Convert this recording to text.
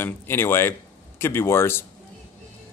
Anyway, could be worse.